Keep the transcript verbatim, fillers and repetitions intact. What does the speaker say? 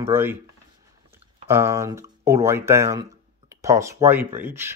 Banbury and all the way down past Weybridge.